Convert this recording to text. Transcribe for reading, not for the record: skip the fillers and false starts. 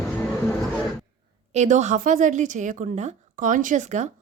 ఏదో హఫాజర్లీ చేయకుండా కాన్షియస్గా.